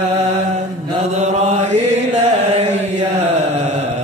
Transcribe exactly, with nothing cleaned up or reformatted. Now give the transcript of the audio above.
نظرة إلي.